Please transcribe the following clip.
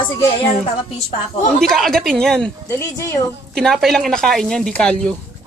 Sige, ayan, magpapapish pa ako. Hindi kakagatin yan. Dali, Jay, oh. Tinapay lang inakain yan, di kalyo.